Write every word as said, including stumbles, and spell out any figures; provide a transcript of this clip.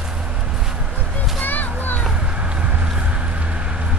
Look at that one.